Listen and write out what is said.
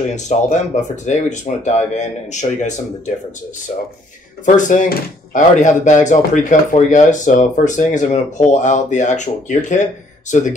Install them, but for today we just want to dive in and show you guys some of the differences. So first thing, I already have the bags all pre-cut for you guys. So first thing is I'm going to pull out the actual gear kit. So the